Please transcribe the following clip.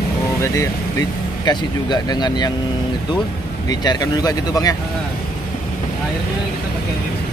Oh, berarti dikasih juga dengan yang itu dicairkan juga gitu Bang ya? Airnya kita pakai.